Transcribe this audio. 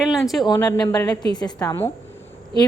నుంచి owner number అనేది తీసేస్తాము. ఈ